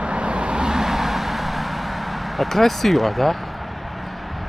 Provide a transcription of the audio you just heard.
А красиво, да?